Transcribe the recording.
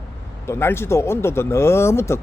또 날씨도 온도도 너무.